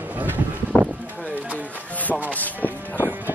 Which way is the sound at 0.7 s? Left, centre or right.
Centre.